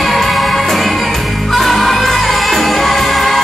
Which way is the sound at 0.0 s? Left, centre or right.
Centre.